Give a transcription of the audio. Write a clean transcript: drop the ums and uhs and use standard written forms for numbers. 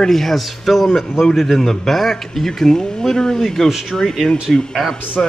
Already has filament loaded in the back. You can literally go straight into APSA